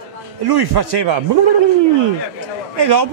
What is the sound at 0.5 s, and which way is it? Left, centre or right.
Speech, right.